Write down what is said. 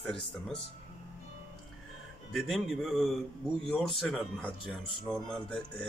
İster istemez. Dediğim gibi bu Yourcenar'ın Hadrianus'u normalde.